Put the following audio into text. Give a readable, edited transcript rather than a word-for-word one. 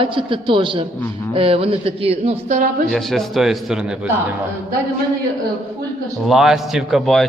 Бачите, теж вони такі, ну, стара вишивка. Я ще з тої сторони познімав. Так, далі в мене є кулька. Ластівка бачу.